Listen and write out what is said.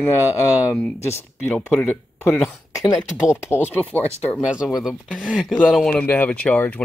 Gonna just, you know, put it on, connect both poles before I start messing with them, because I don't want them to have a charge when